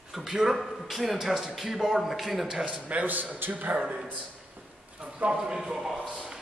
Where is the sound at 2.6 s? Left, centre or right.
Right.